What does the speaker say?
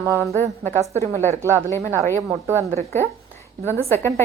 நம்ம வந்து இந்த கஸ்தூரி முல்லை இருக்குல்ல, அதுலேயுமே நிறைய மொட்டு வந்திருக்கு. இது வந்து செகண்ட்.